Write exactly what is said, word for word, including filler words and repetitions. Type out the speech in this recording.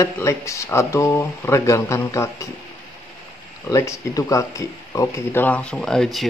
Legs atau regangkan kaki. Legs itu kaki. Oke, kita langsung aja.